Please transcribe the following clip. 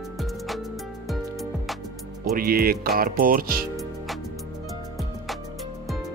और ये car porch.